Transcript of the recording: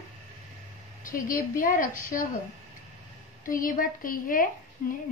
खेगेभ्यः रक्षः। तो ये बात कही है।